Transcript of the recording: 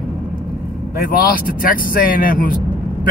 They lost to Texas A&M, who's